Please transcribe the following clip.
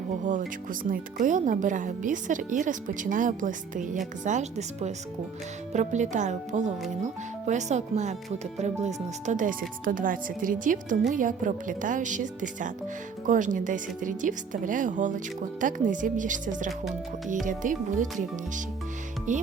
Голочку з ниткою, набираю бісер і розпочинаю плести, як завжди, з пояску. Проплітаю половину, поясок має бути приблизно 110-120 рядів, тому я проплітаю 60. Кожні 10 рядів вставляю голочку, так не зіб'єшся з рахунку і ряди будуть рівніші. І